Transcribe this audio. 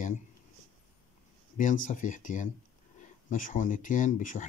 بين صفيحتين مشحونتين بشحنة.